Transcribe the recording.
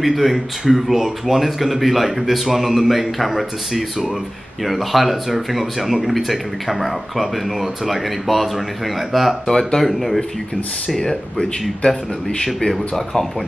Be doing two vlogs. One is going to be like this one on the main camera to see sort of, you know, the highlights of everything. Obviously, I'm not going to be taking the camera out clubbing or to like any bars or anything like that. So I don't know if you can see it, which you definitely should be able to. I can't point.